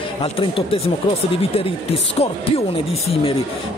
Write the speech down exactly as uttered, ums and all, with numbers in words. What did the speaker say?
Al trentottesimo cross di Viteritti, scorpione di Simeri.